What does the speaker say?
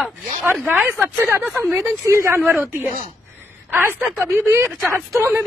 और गाय सबसे ज्यादा संवेदनशील जानवर होती है। आज तक कभी भी शास्त्रों में।